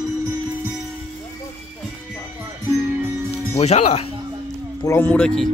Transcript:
Vou já lá. Pular o muro aqui.